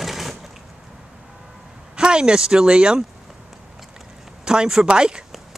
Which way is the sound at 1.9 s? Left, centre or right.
Centre.